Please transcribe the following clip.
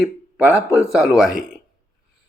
पळापळ चालू आहे.